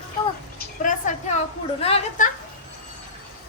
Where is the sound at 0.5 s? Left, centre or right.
Left.